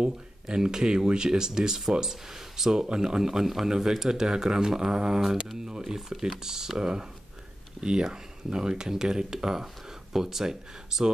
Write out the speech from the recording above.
And K, which is this force. So on a vector diagram, I don't know if it's yeah, now we can get it both sides. So.